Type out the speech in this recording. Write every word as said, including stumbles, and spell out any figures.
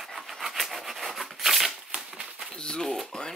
So, ein